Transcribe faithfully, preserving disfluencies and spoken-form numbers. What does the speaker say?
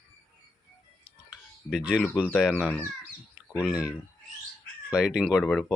బ్రిడ్జీలు కూలుతాయన్నాను, కూలినాయి. Flight ఇంకోటి పడిపో.